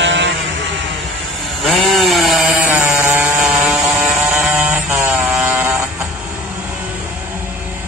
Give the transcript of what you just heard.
(no speech)